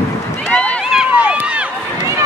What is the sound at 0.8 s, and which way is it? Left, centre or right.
Run, centre.